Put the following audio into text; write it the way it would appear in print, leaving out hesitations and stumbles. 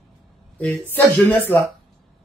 Et cette jeunesse-là,